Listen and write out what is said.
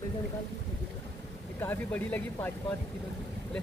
ये काफ़ी बड़ी लगी, 5-5 किलो की।